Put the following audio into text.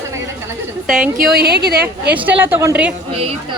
Thank you. ಹೇಗಿದೆ? ಎಷ್ಟೆಲ್ಲ ತಗೊಂಡ್ರಿ?